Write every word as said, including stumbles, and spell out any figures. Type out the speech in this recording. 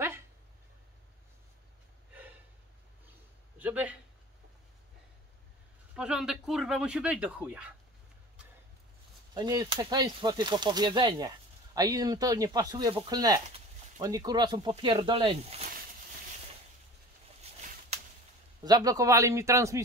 Żeby porządek kurwa musi być do chuja. To nie jest przekleństwo, tylko powiedzenie. A im to nie pasuje, bo klnę. Oni kurwa są popierdoleni. Zablokowali mi transmisję.